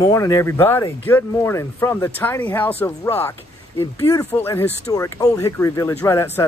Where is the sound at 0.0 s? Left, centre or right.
Centre.